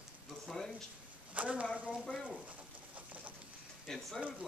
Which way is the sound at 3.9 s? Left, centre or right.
Centre.